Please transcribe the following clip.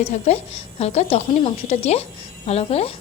থাকবে হালকা, তখনই মাংসটা দিয়ে ভালো করে।